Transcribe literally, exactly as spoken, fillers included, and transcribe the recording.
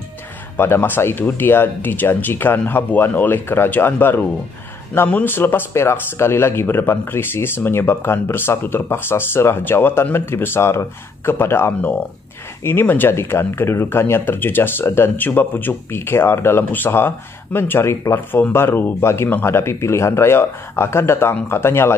Pada masa itu dia dijanjikan habuan oleh kerajaan baru. Namun selepas Perak sekali lagi berdepan krisis menyebabkan Bersatu terpaksa serah jawatan Menteri Besar kepada UMNO. Ini menjadikan kedudukannya terjejas dan cuba pujuk P K R dalam usaha mencari platform baru bagi menghadapi pilihan raya akan datang, katanya lagi.